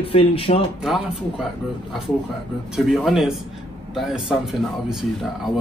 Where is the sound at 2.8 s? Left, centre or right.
Centre.